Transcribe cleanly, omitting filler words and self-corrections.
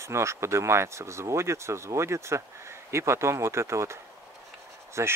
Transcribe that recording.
Нож поднимается, взводится, взводится. И потом вот это вот.